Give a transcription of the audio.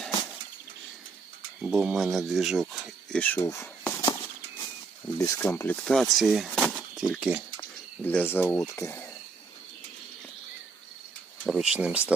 Бо в мене двіжок ішов без комплектації, тільки для заводки ручним.